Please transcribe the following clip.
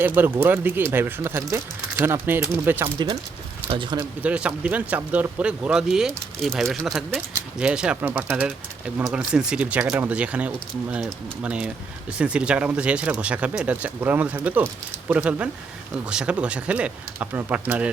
একবার গোড়ার দিকে এই ভাইব্রেশনটা থাকবে। যখন আপনি এরকমভাবে চাপ দিবেন, যখন ভিতরে চাপ দিবেন, চাপ দেওয়ার পরে গোড়া দিয়ে এই ভাইব্রেশনটা থাকবে, যে এসে আপনার পার্টনারের মনে করেন সেন্সিটিভ জায়গাটার মধ্যে, যেখানে মানে সেন্সিটিভ জায়গাটার মধ্যে যে সেটা ঘষা খাবে, এটা গোড়ার মধ্যে থাকবে, তো পরে ফেলবেন, ঘষা খাবে, ঘষা খেলে আপনার পার্টনারের।